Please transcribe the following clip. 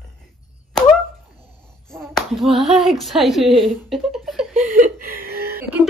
বাহ, এক্সাইটেড। কিন্তু।